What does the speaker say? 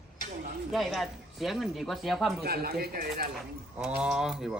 ยายว่าเสียเงินดีกว่าเสียความรู้สึกเด้ อ๋อนี่บ่